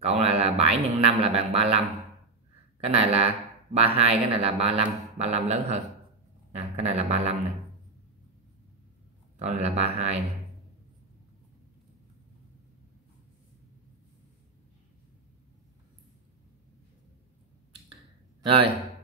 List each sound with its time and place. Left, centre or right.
0.0 s a man's voice: right
2.8 s a man's voice: right
6.8 s a man's voice: right
9.4 s a man's voice: right
18.4 s speech: right